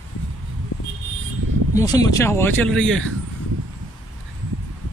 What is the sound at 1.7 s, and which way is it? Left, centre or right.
Speech, centre.